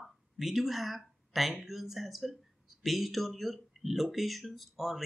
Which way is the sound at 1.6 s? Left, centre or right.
Centre.